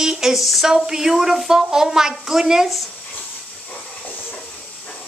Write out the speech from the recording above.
Is so beautiful. Oh my goodness.